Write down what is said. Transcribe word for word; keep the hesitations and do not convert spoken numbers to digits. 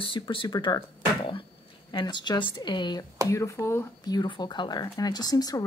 Super, super dark purple. And it's just a beautiful, beautiful color. And it just seems to